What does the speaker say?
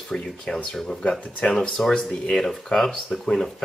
For you, Cancer. We've got the Ten of Swords, the Eight of Cups, the Queen of